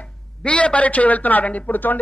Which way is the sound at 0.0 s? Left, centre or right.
Centre.